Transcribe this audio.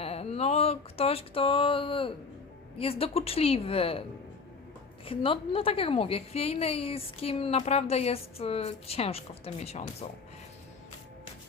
No, ktoś, kto jest dokuczliwy. No tak jak mówię, chwiejny i z kim naprawdę jest ciężko w tym miesiącu.